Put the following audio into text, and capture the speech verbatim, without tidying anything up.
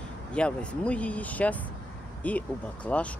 Я візьму її зараз і у баклажку.